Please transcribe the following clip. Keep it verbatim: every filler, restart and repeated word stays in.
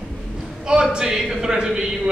Or D, the threat of E U